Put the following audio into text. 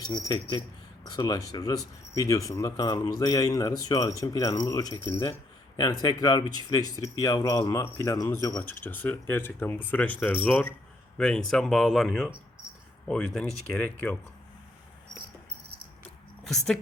Hepsini tek tek kısırlaştırırız. Videosunu da kanalımızda yayınlarız. Şu an için planımız o şekilde. Yani tekrar bir çiftleştirip bir yavru alma planımız yok açıkçası. Gerçekten bu süreçler zor ve insan bağlanıyor. O yüzden hiç gerek yok. Fıstık.